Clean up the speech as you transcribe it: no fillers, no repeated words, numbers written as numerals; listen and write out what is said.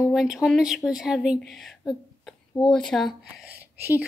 When Thomas was having a water, he